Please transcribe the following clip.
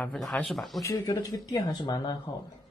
还是蛮，我其实觉得这个电还是蛮耐耗的。